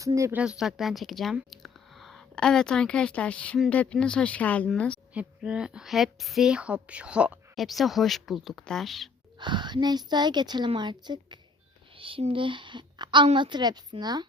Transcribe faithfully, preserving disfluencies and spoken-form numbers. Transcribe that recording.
Şimdi biraz uzaktan çekeceğim. Evet arkadaşlar, şimdi hepiniz hoş geldiniz. Hep, hepsi hop, ho, hepsi hoş bulduk der. Neyse, geçelim artık. Şimdi anlatır hepsini.